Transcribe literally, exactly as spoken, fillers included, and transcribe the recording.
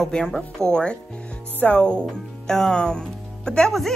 November fourth. So, um, but that was it.